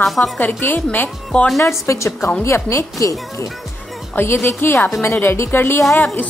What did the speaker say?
Half half करके मैं corners पे चिपकाऊंगी अपने केक के। और ये देखिए यहाँ पे मैंने रेडी कर लिया है। अब।